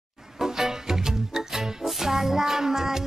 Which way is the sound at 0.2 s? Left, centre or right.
Centre.